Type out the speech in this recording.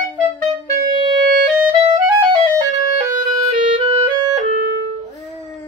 (no speech)